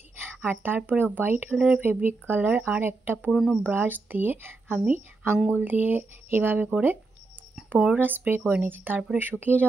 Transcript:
আর তারপরে হোয়াইট কালারের fabric colour আর একটা পুরনো ব্রাশ দিয়ে আমি আঙ্গুল দিয়ে এভাবে করে পুরোটা স্প্রে করে নিয়েছি। তারপরে শুকিয়ে যাওয়ার।